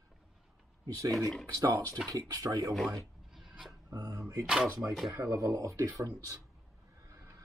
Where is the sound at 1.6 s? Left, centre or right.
Right.